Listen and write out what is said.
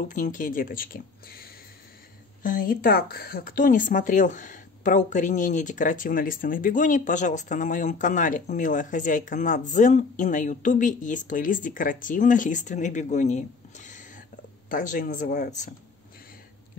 Крупненькие деточки. Итак, кто не смотрел про укоренение декоративно-лиственных бегоний, пожалуйста, на моем канале «Умелая хозяйка на Дзен» и на Ютубе есть плейлист декоративно-лиственные бегонии. Также и называются.